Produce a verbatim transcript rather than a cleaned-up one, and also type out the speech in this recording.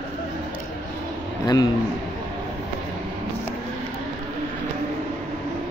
Nem.